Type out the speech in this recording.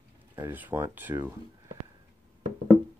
I just want to